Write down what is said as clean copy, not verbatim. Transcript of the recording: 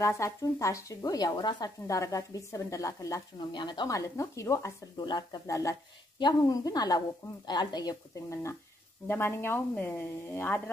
ራሳችሁን ታሽጎ ያው ራሳችሁ እንዳረጋችሁ ቤተሰብ እንደላከላችሁ ነው የሚያመጣው ማለት ነው። ኪሎ 10 ዶላር ከፍላላችሁ። የአሁኑን ግን አላወኩም፣ አልጠየቅኩትም እና እንደ ማንኛውም።